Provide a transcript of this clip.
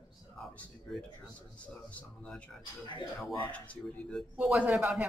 Obviously a great defenseman, so someone that I tried to watch and see what he did. What was it about him?